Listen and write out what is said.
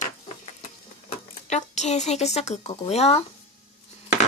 이렇게 색을 섞을 거고요.